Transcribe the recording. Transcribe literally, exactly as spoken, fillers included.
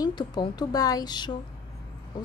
Quinto ponto baixo, o